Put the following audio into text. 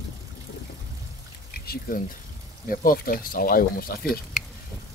Și când mi-e poftă sau ai un musafir.